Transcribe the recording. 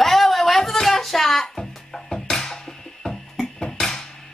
Wait, wait, wait for the gunshot.